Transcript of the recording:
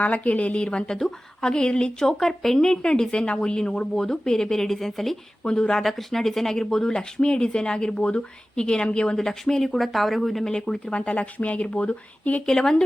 4 ಎಳೆಯಲ್ಲಿ ಇರುವಂಥದ್ದು. ಹಾಗೆ ಇದರಲ್ಲಿ ಚೋಕರ್ ಪೆಂಡೆಂಟ್ನ ಡಿಸೈನ್ ನಾವು ಇಲ್ಲಿ ನೋಡ್ಬೋದು. ಬೇರೆ ಬೇರೆ ಡಿಸೈನ್ಸ್ ಅಲ್ಲಿ ಒಂದು ರಾಧಾಕೃಷ್ಣ ಡಿಸೈನ್ ಆಗಿರ್ಬೋದು, ಲಕ್ಷ್ಮಿಯ ಡಿಸೈನ್ ಆಗಿರ್ಬೋದು, ಹೀಗೆ ನಮಗೆ ಒಂದು ಲಕ್ಷ್ಮಿಯಲ್ಲಿ ಕೂಡ ತಾವರೆ ಹೂವಿನ ಮೇಲೆ ಕುಳಿತಿರುವಂತಹ ಲಕ್ಷ್ಮಿ ಆಗಿರ್ಬೋದು. ಹೀಗೆ ಕೆಲವೊಂದು.